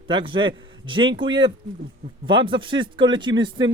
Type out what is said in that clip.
Także dziękuję wam za wszystko, lecimy z tym.